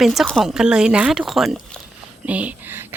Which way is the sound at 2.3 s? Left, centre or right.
Right.